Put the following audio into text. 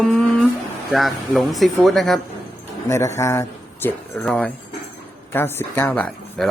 จากหลงซีฟู้ดนะครับ ในราคา 799 บาทเดี๋ยว